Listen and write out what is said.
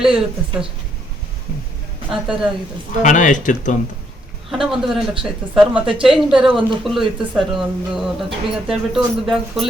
ಇರುತ್ತೆ ಸರ್, ಆ ಥರ ಆಗಿದೆ ಸರ್. ಹಣ ಎಷ್ಟಿತ್ತು ಅಂತ? ಹಣ 1.5 ಲಕ್ಷ ಇತ್ತು ಸರ್. ಮತ್ತೆ ಚೈನ್ ಬೇರೆ ಒಂದು ಫುಲ್ಲು ಇತ್ತು ಸರ್. ಒಂದು ಲಕ್ಷ್ಮಿಗೆ ಅಂತ ಹೇಳ್ಬಿಟ್ಟು ಒಂದು ಬ್ಯಾಗ್ ಫುಲ್.